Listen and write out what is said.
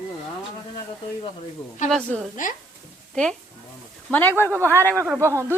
আমার কাছে না তো এই বাছর। কি বাছুর? তে মানে একবার করবো হার, একবার করবো বহন।